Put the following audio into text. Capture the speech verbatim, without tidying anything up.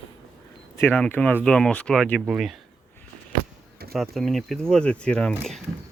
Ці рамки у нас вдома у складі були. Тато мені підвозить ці рамки.